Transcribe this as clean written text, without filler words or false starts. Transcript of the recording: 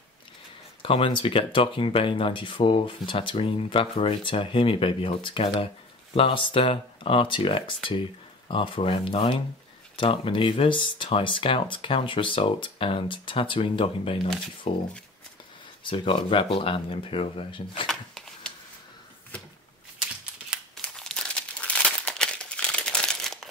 Commons, we get Docking Bay 94 from Tatooine, Vaporator, Hear Me Baby Hold Together, Blaster, R2X2, R4M9, Dark Maneuvers, TIE Scout, Counter Assault, and Tatooine Docking Bay 94. So we've got a Rebel and an Imperial version.